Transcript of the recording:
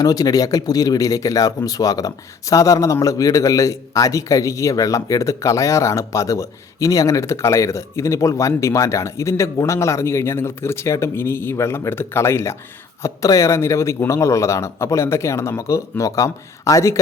മനോജ് നെടിയാക്കൽ പുതിയൊരു വീഡിയോയിലേക്ക് എല്ലാവർക്കും സ്വാഗതം. സാധാരണ നമ്മൾ വീടുകളിൽ അരി കഴുകിയ വെള്ളം എടുത്ത് കളയാറാണ് പതിവ്. ഇനി അങ്ങനെ എടുത്ത് കളയരുത്. ഇതിനിപ്പോൾ വൻ ഡിമാൻഡാണ്. ഇതിന്റെ ഗുണങ്ങൾ അറിഞ്ഞു കഴിഞ്ഞാൽ നിങ്ങൾ തീർച്ചയായിട്ടും ഇനി ഈ വെള്ളം എടുത്ത് കളയില്ല. അത്രയേറെ നിരവധി ഗുണങ്ങളുള്ളതാണ്. അപ്പോൾ എന്തൊക്കെയാണെന്ന് നമുക്ക് നോക്കാം. അരി